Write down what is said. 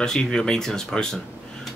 Especially if you're a maintenance person.